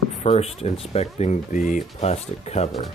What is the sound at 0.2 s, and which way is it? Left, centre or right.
Speech, left.